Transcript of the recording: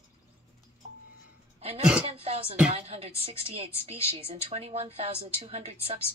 And no 10,968 species and 21,200 subspecies.